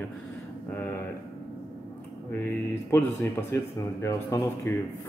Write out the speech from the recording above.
Используется непосредственно для установки.